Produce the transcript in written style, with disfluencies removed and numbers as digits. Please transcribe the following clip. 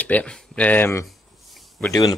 Bit, we're doing the